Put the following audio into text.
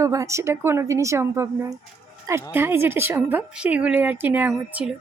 বা সেটা কোনো দিনই সম্ভব নয়। আর তাই যেটা সম্ভব সেগুলোই আর কি নেওয়া হচ্ছিলো।